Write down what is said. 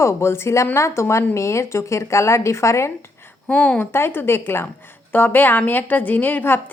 বলছিলাম না তোমার মেয়ের চোখের কালার ডিফারেন্ট? হুম, তাই তো দেখলাম। তবে আমি একটা জিনিস ভাবতে।